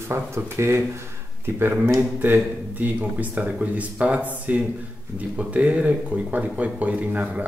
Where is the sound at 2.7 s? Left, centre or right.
Right.